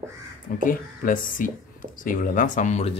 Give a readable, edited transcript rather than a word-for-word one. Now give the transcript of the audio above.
Okay, plus c. So இவ்வளோ தான் some முடிஞ்சு.